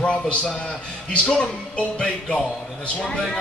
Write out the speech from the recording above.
Prophesy. He's going to obey God. And that's one thing.